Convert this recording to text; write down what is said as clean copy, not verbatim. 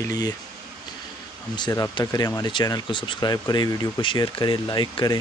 लिए हमसे राब्ता करें, हमारे चैनल को सब्सक्राइब करें, वीडियो को शेयर करें, लाइक करें।